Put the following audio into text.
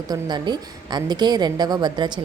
జరుగుతుందండి. అందుకే రెండవ భద్రాచలం.